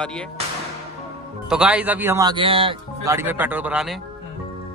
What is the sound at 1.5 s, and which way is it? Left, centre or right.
Speech, centre.